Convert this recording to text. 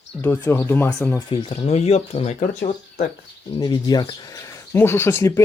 До цього, до масляного фільтра. Ну йоп твою мать. Коротше, от так не від як. Мушу щось ліпити.